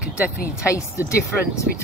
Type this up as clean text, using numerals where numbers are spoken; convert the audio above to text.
Could definitely taste the difference between.